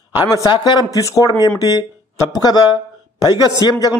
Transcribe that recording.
ఆమె సహకారం తీసుకోవడం ఏమిటి? తప్పు కదా. పైగా సీఎం జగన్.